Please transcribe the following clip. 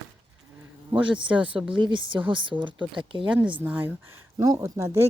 Може, це особливість цього сорту таке, я не знаю. Ну, от на деякі.